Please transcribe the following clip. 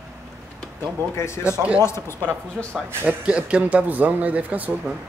Tão bom que aí você só mostra pros parafusos já sai. É porque não tava usando, né? E daí fica solto mesmo.